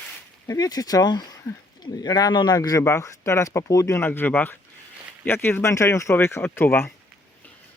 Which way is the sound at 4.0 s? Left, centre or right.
Left.